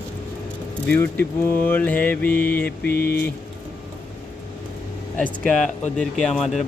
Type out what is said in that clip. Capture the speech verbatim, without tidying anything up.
Beautiful, heavy, happy. আজকে ওদেরকে আমাদের।